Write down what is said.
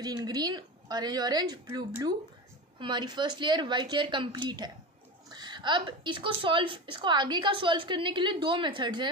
Green green, orange orange, blue blue. हमारी first layer white layer complete है। अब इसको आगे का सॉल्व करने के लिए दो मेथड्स हैं।